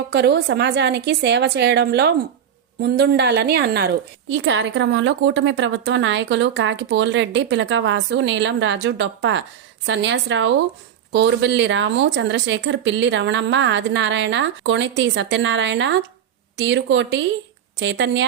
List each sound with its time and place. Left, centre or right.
0.1 s a woman's voice: right